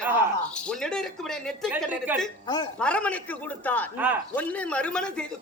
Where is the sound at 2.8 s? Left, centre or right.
Centre.